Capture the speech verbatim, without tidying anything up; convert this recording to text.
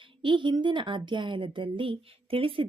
ಈ ಹಿಂದಿನ ಅಧ್ಯಾಯದಲ್ಲಿ ತಿಳಿಸಿದ.